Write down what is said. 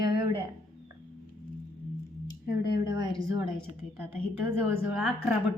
एवढ्या एवढ्या एवढ्या वायरी जोडायच्या आहेत. आता इथं जवळजवळ 11 बटन.